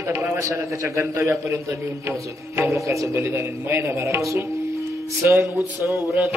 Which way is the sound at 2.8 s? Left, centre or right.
Right.